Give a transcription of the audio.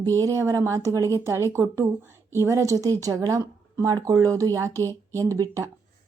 ಬೇರೆಯವರ ಮಾತುಗಳಿಗೆ ತಲೆಕೊಟ್ಟು ಇವರ ಜೊತೆ ಜಗಳ ಮಾಡ್ಕೊಳ್ಳೋದು ಯಾಕೆ ಎಂದುಬಿಟ್ಟ.